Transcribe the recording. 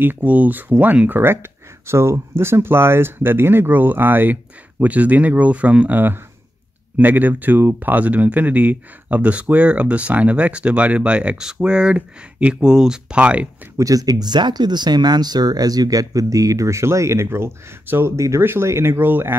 Equals 1, correct? So this implies that the integral I, which is the integral from negative to positive infinity of the square of the sine of x divided by x squared, equals pi, which is exactly the same answer as you get with the Dirichlet integral. So the Dirichlet integral